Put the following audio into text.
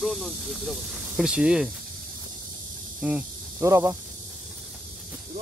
그렇지. 응, 놀아봐.